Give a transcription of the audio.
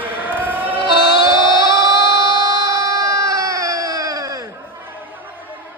โอ้ย